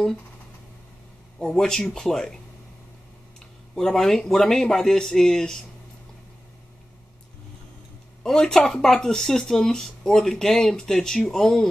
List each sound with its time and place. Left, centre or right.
1.4 s speech: centre
3.7 s speech: centre
8.2 s speech: centre